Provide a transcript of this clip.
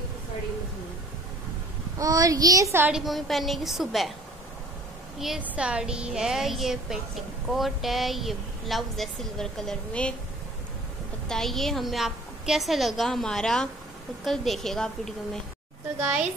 और ये साड़ी मम्मी पहनेगी सुबह। ये साड़ी है, ये पेटीकोट है, ये ब्लाउज है सिल्वर कलर में। बताइए हमें आपको कैसा लगा हमारा, तो कल देखेगा आप वीडियो में। तो गाइस।